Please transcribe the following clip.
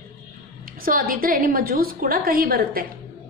So ಅದಿದ್ರೆ ನಿಮ್ಮ juice ಕೂಡ ಕಹಿ ಬರುತ್ತೆ.